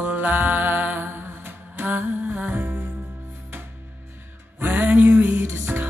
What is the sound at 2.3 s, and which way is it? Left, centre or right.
Music, right.